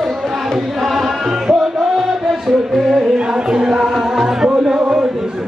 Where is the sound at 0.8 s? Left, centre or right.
Centre.